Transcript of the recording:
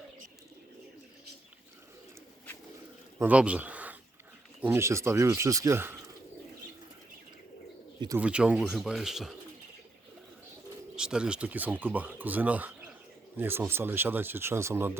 No dobrze. U mnie się stawiły wszystkie. I tu wyciągły chyba jeszcze. 4 sztuki są Kuba, kuzyna. Nie chcą wcale siadać, się trzęsą nad.